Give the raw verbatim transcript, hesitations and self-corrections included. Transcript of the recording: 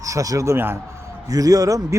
Şaşırdım yani. Yürüyorum bir.